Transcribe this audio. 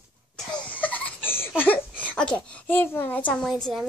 Okay, hey everyone, it's Emily. Today I'm